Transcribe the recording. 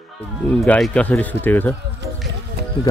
गाई कसरी सुतेको छ।